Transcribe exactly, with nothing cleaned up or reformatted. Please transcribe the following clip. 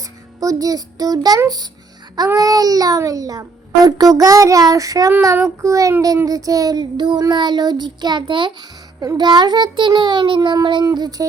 പുതിയ സ്റ്റുഡൻസ്, അങ്ങനെ എല്ലാം എല്ലാം. ഓർക്കുക, രാഷ്ട്രം നമുക്ക് വേണ്ടി എന്ത് ചെയ്തു എന്നാലോചിക്കാതെ രാഷ്ട്രത്തിന് വേണ്ടി നമ്മൾ എന്ത് ചെയ്തു.